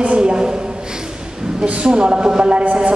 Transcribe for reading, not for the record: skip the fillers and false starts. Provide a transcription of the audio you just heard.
Poesia. Nessuno la può ballare senza.